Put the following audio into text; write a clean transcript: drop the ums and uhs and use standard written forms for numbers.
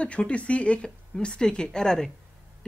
छोटी सी एक मिस्टेक है, एरर है।